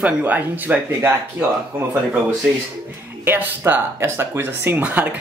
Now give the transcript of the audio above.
Família, a gente vai pegar aqui, ó, como eu falei pra vocês, esta coisa sem marca.